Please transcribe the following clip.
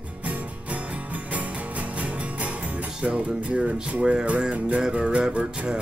You seldom hear him swear and never ever tell.